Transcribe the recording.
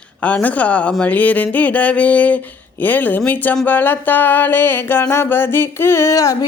அணுகாமல் இருந்திடவே எலுமிச்சம்பழத்தாலே கணபதிக்கு.